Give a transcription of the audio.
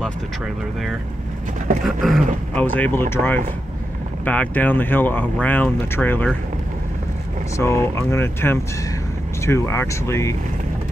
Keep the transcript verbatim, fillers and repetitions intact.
Left the trailer there. I was able to drive back down the hill around the trailer. So I'm gonna attempt to actually